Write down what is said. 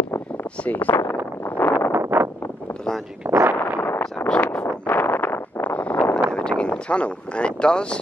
See, so the land you can see here is actually from when they were digging the tunnel, and it does